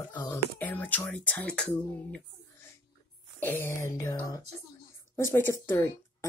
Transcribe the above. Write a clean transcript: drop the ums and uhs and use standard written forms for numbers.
Animatronic Tycoon, and let's make a third.